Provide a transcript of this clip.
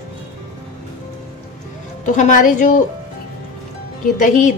तो हमारे जो ये दही